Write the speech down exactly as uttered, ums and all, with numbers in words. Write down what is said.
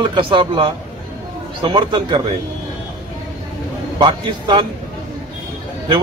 कसाबला समर्थन करणे, पाकिस्तान.